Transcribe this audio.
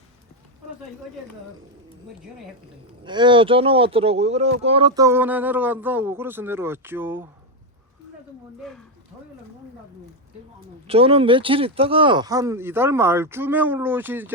그래서 어제 뭐 전화했거든. 예, 전화 왔더라고요. 그래갖고 알았다고 내 내려간다고 그래서 내려왔죠. 그래도 뭐 내일 토요일에 논다고 되고 안 오고. 저는 며칠 있다가 한 이달 말쯤에 올라오시지.